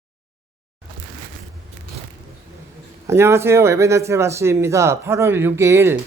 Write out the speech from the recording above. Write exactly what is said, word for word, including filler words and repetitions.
안녕하세요. 에베네스 바스입니다. 팔월 육일.